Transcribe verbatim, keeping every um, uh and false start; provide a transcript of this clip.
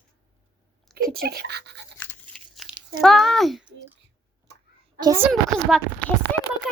Küçük. Ay. Kesin bu kız baktı. Kesin bakar.